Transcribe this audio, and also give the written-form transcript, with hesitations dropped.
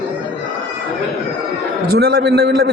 जुन्याला बी नवीनला बी.